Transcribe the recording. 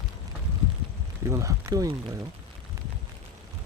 이건 학교인가요?